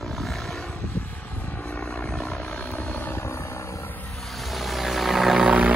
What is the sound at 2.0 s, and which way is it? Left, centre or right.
Vehicle, centre.